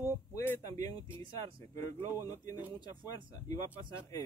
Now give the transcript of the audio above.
Puede también utilizarse, pero el globo no tiene mucha fuerza y va a pasar.